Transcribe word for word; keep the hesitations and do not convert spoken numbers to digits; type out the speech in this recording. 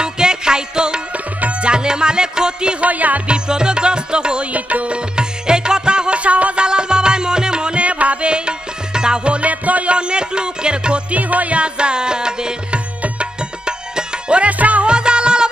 লোকে খাইতো, জানে মালে ক্ষতি হইয়া বিপদগ্রস্ত হইতো। এই কথা শাহজালাল বাবাই মনে মনে ভাবে, তাহলে তো অনেক লোকের ক্ষতি হইয়া যাবে। ওরে শাহজালাল।